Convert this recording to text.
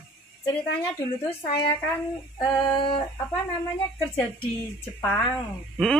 Ceritanya dulu tuh saya kan apa namanya, kerja di Jepang.